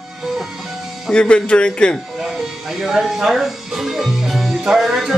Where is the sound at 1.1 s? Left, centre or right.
Left.